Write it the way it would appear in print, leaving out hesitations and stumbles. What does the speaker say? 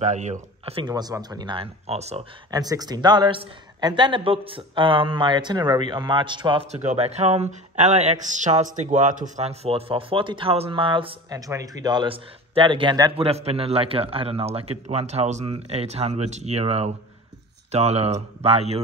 Value. I think it was 129 also, and $16. And then I booked my itinerary on March 12th to go back home. LAX Charles de Gaulle to Frankfurt for 40,000 miles and $23. That again, that would have been like a, I don't know, like a 1,800 euro dollar value.